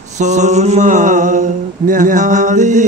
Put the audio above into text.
Sorma ne haldeyim.